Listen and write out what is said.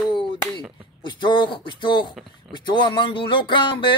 Ustox, ustox, ustox amandu loka.